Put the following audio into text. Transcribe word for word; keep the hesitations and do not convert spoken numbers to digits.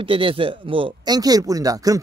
때 대해서 뭐 엔케이를 뿌린다. 그럼.